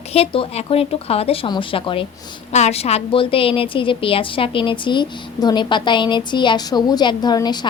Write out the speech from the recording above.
খেত, এখন একটু খাওয়াতে সমস্যা করে। আর শাক বলতে এনেছি যে পেঁয়াজ শাক এনেছি, ধনে পাতা এনেছি, আর সবুজ এক ধরনের শাক।